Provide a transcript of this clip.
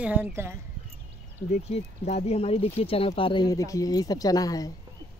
देखिए दादी हमारी, देखिए चना उपार रही है, देखिए यही सब चना है।